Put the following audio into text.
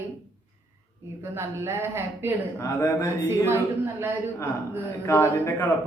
ഇപ്പൊ നല്ല ഹാപ്പിയാണ്. അതായത് ഈ മാനസികമായിട്ടും നല്ലൊരു കാലിന്റെ കഴപ്പ്.